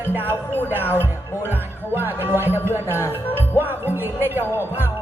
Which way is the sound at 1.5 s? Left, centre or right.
Right.